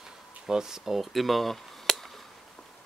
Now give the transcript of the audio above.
Was auch immer.